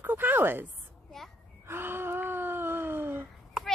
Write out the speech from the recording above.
Powers? Yeah.